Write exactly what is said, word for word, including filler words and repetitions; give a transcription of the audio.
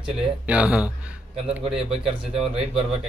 Actually Gandhadagudi bikers ಜೊತೆ ಒಂದು ride ಬರ್ಬೇಕು.